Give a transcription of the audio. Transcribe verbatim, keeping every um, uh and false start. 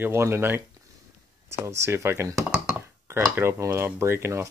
Get one tonight. So let's see if I can crack it open without breaking off.